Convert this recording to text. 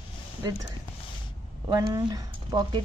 with one pocket.